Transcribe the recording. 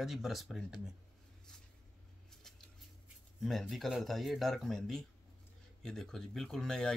जी brush print में mehndi colour था ये, डार्क मेहंदी। ये देखो जी बिल्कुल नए।